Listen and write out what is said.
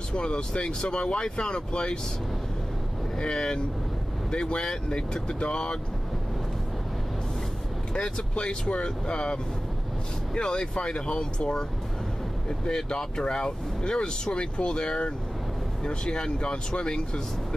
Just one of those things. So my wife found a place, and they went and they took the dog. And it's a place where, you know, they find a home for her. They adopt her out. And there was a swimming pool there, and, you know, she hadn't gone swimming because